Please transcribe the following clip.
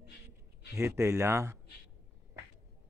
Retelhar.